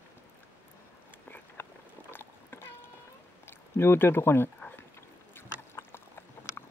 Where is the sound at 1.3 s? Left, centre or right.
Left.